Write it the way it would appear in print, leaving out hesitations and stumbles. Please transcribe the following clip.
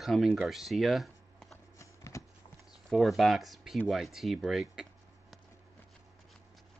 Coming Garcia. 4-box PYT break.